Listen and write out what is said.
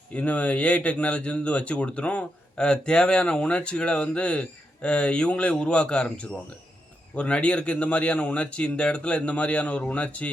இந்த AI technology வந்து வச்சு கொடுத்துரும். தேவையான உணர்ச்சிகளை வந்து இவங்களே உருவாக்க ஆரம்பிச்சிருவாங்க. ஒரு நடிகருக்கு இந்த மாதிரியான உணர்ச்சி, இந்த இடத்துல இந்த மாதிரியான ஒரு உணர்ச்சி.